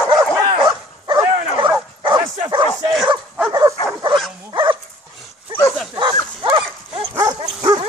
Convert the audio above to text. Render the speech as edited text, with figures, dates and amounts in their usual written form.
Yeah! There now! That's FTC!